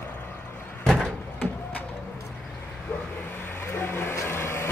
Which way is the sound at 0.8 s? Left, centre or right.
Centre.